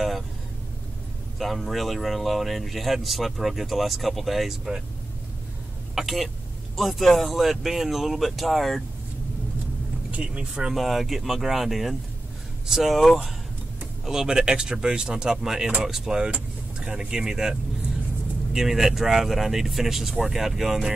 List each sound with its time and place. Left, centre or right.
1.4 s speech: centre
5.9 s speech: centre
10.5 s speech: centre
14.0 s speech: centre